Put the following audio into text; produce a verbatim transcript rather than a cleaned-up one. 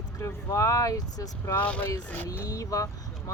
Відкриваються справа і зліва.